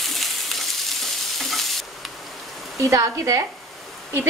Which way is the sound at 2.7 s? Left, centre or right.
Right.